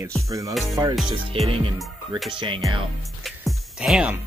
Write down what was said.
It's for the most part, it's just hitting and ricocheting out. Damn.